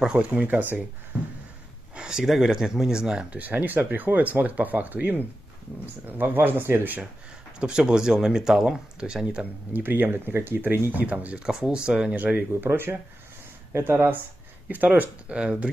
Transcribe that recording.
Проходят коммуникации, всегда говорят: нет, мы не знаем. То есть они всегда приходят, смотрят по факту. Им важно следующее, чтобы все было сделано металлом, то есть они там не приемлют никакие тройники, там, кафулса, нержавейку и прочее. Это раз. И второе,